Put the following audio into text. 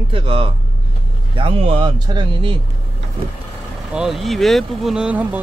상태가 양호한 차량이니 이 외 부분은 한번.